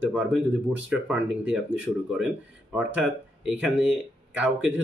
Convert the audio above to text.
পারবেন যদি bootstrap funding দিয়ে আপনি শুরু করেন। অর্থাৎ এখানে কাউকে।